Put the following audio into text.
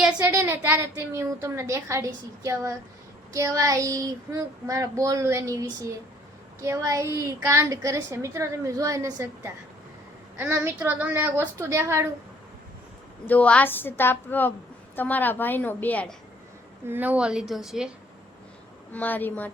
ચડે ને ત્યારે તમે હું તમને દેખાડીશ કેવા કેવા ઈ હું મારે બોલવું એની વિશે, કેવા ઈ કાંડ કરે છે. મિત્રો, તમે જોઈ ન શકતા. અને મિત્રો, તમને એક વસ્તુ દેખાડું. જો આ છે તો આપણો તમારા ભાઈનો બેડ નવો લીધો છે મારી માટે.